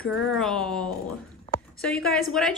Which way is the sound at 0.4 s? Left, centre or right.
Centre.